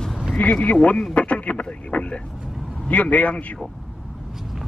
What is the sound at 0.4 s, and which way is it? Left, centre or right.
A man's voice, left.